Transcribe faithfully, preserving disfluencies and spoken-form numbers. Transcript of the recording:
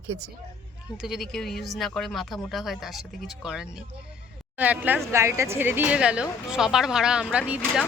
রেখেছে, কিন্তু যদি কেউ ইউজ না করে মাথা মোটা হয়, তার সাথে কিছু করার নেই। অ্যাট লাস্ট গাড়িটা ছেড়ে দিয়ে গেল, সবার ভাড়া আমরা দিয়ে দিলাম।